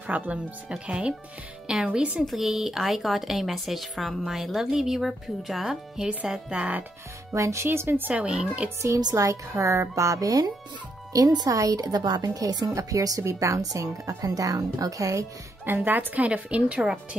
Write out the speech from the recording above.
Problems, okay? And recently I got a message from my lovely viewer Pooja, who said that when she's been sewing, it seems like her bobbin inside the bobbin casing appears to be bouncing up and down, okay? And that's kind of interrupting.